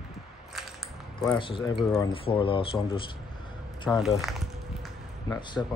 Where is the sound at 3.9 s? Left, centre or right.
Centre.